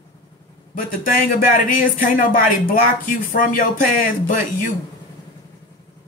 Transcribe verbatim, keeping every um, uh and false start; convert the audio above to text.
But the thing about it is, can't nobody block you from your path but you.